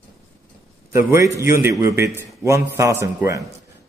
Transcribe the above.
The weight unit will be 1000 grams.